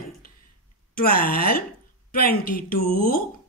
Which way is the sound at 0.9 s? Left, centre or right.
Left.